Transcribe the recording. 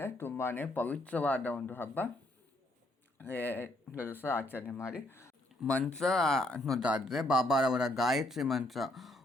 ತುಂಬಾ ಪವಿತ್ರವಾದ ಒಂದು ಹಬ್ಬ. ಎಲ್ಲರೂ ಸಹ ಆಚರಣೆ ಮಾಡಿ. ಮಂತ್ರ ಅನ್ನೋದಾದರೆ ಬಾಬಾರವರ ಗಾಯತ್ರಿ ಮಂತ್ರ.